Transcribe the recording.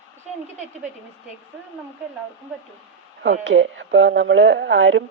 പക്ഷെ എനിക്ക് തെറ്റ് പറ്റി. മിസ്റ്റേക്സ് നമുക്ക് എല്ലാവർക്കും പറ്റും. ഓക്കെ, അപ്പോൾ നമ്മൾ ആരും.